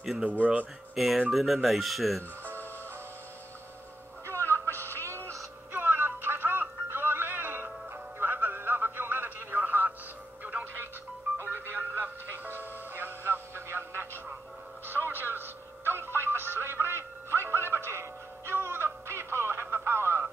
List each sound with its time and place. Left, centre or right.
0.2 s speech: right
0.9 s speech: centre
4.4 s music: left
5.7 s music: right
11.4 s music: right
15.0 s a sound: right
16.1 s music: right